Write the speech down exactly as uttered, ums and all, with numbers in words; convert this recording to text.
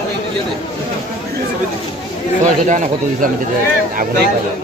ছয়শো টাকা না কত দিয়েছিলাম আগুন।